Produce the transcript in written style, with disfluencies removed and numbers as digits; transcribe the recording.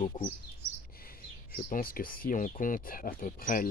Beaucoup. Je pense que si on compte à peu près